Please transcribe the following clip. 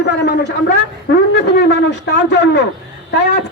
মানুষ, আমরা নিম্ন শ্রেণীর মানুষ, তার জন্য। তাই আজ।